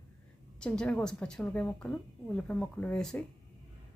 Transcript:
చిన్న చిన్న కోసిన పచ్చిమిరపకాయ ముక్కలు, ఉల్లిపాయ ముక్కలు వేసి.